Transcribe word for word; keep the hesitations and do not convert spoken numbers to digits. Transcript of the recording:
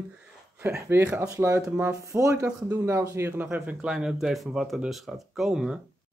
Weer ga afsluiten. Maar voor ik dat ga doen, dames en heren, nog even een kleine update van wat er dus gaat komen.